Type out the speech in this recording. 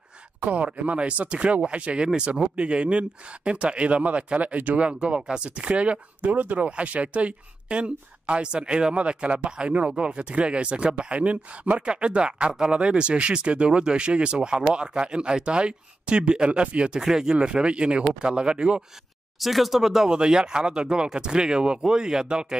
Ka hor imanaysa. Tigreegu waxay sheegeen inaysan hub dhigaynin inta ciidamada kale ay joogaan gobolkaasi Tigreega. Dowladduna waxay sheegtay in aysan ciidamada kale baxaynin oo gobolka Tigreega aysan ka baxaynin. Marka cidda carqaladaynaysa heshiiska dowladdu ay sheegaysa waxaa loo arkaa in ay tahay TPLF iyo Tigreegii la rabay inay hubka laga dhigo. Si kastaba daawadayaal, xaaladda gobolka Tigreega ee waqooyiga dalka.